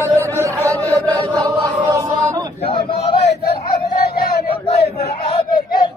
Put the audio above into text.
من حد بيت الله وصل. يوم ريت الحفل جاني الطيف العابر. قلت.